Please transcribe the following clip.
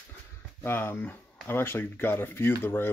I've actually got a few of the